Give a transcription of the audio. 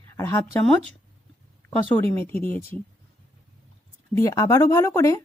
আর half চামচ কসৌরি মেথি দিয়েছি। দিয়ে আবারও ভালো করে